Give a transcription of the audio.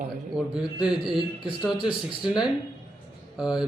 ওর বিরুদ্ধে এই কেসটা হচ্ছে 69।